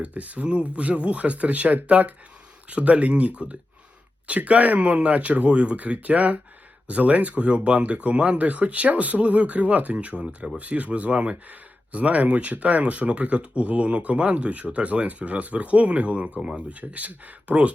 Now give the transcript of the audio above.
Ну, вже вуха стирчать так, що далі нікуди. Чекаємо на чергові викриття Зеленського, його банди, команди, хоча особливо і викривати нічого не треба. Всі ж ми з вами знаємо і читаємо, що, наприклад, у головнокомандуючого, так, Зеленський вже у нас верховний головнокомандуючий, а ще просто.